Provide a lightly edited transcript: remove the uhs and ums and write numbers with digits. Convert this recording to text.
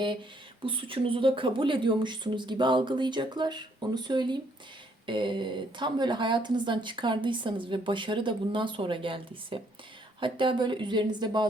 Bu suçunuzu da kabul ediyormuşsunuz gibi algılayacaklar. Onu söyleyeyim. Tam böyle hayatınızdan çıkardıysanız ve başarı da bundan sonra geldiyse, hatta böyle üzerinizde bazı